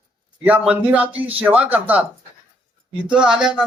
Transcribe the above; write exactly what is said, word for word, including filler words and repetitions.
या मंदिराची सेवा करतात. इथं आल्यानंतर.